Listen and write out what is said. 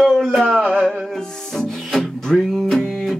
Your lies bring me.